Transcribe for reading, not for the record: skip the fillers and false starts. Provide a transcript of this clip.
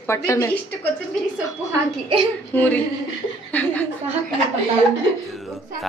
ಪಟ್ಟನೆ. ಇಷ್ಟು ಕೊತ್ತಂಬರಿ ಸೊಪ್ಪು ಹಾಕಿ. ಹ್ಞೂ ರೀ.